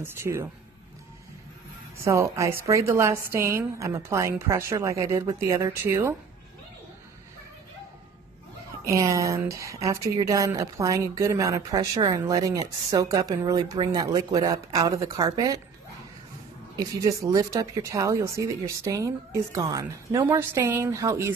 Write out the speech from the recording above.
Too. So I sprayed the last stain. I'm applying pressure like I did with the other two. And after you're done applying a good amount of pressure and letting it soak up and really bring that liquid up out of the carpet, if you just lift up your towel, you'll see that your stain is gone. No more stain. How easy.